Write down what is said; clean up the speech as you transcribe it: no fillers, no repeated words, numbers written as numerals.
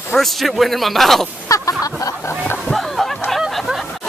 First chip went in my mouth.